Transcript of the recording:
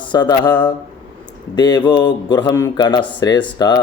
సదః దేవో గృహం కణశ్రేష్ఠ.